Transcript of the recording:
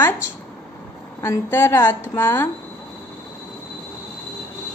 अंतरात्मा।